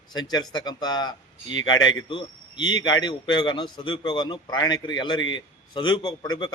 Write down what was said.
ಸಂಚರಿಸ್ತಕ್ಕಂಥ ಈ ಗಾಡಿ ಆಗಿದ್ದು, ಈ ಗಾಡಿ ಉಪಯೋಗನ ಸದುಪಯೋಗವನ್ನು ಪ್ರಯಾಣಿಕರಿಗೆ ಎಲ್ಲರಿಗೆ ಸದುಪಯೋಗ ಪಡಬೇಕು.